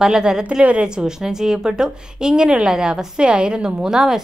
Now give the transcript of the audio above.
പലതരത്തിലിവരെ ചൂഷണം ചെയ്യപ്പെട്ടു. ഇങ്ങനെയുള്ള ഒരവസ്ഥയായിരുന്നു മൂന്നാം.